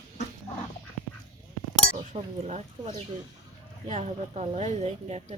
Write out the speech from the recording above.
সবগুলা একেবারে যে ইয়া হবে তলায় যায়।